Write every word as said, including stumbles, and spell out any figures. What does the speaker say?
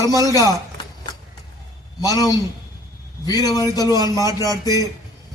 నార్మల్గా మనం వీరవనితలు అని మాట్లాడితే.